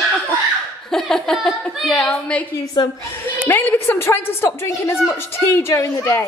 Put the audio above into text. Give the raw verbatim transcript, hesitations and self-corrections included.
Yeah, I'll make you some. Mainly because I'm trying to stop drinking as much tea during the day.